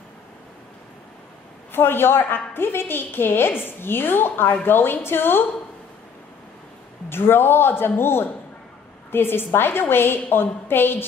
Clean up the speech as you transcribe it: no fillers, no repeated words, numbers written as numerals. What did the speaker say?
For your activity, kids, you are going to draw the moon. This is, by the way, on page